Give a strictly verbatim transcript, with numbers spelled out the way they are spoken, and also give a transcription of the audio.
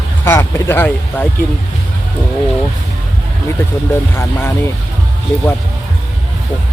พลาดไม่ได้สายกิน โอ้โห มิตรชนเดินผ่านมานี่ เรียกว่า โอ้